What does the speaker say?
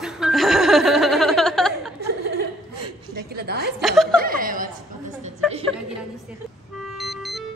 キラキラ大好きだもんね、私たち。ギラギラにして。